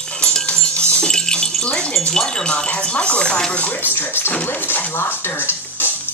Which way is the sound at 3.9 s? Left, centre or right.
Left.